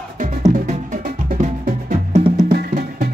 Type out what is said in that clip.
(no speech)